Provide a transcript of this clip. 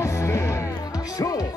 Show.